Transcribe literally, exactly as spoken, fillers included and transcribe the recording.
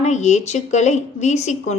ஏச்சுக்களை வீசிக்.